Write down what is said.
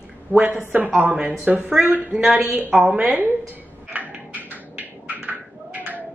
With some almonds. So fruit, nutty, almond.